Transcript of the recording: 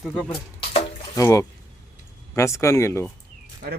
तू गप्प. हो बघ, घसकन गेलो. अरे.